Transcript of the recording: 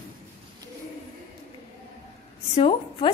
So first